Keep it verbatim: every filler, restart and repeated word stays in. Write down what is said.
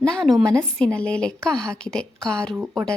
ನಾನು ಮನಸ್ಸಿನಲ್ಲೇ ಲೆಕ್ಕ ಹಾಕಿದೆ. ಕಾರು.